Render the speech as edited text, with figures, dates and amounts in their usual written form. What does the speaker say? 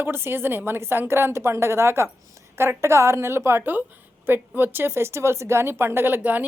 కూడా సీజనే మనకి సంక్రాంతి పండగ దాకా కరెక్ట్గా 6 నెలల పాటు వచ్చే ఫెస్టివల్స్ కానీ పండగలకు కానీ.